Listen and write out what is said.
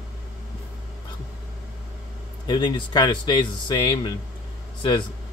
Everything just kind of stays the same and says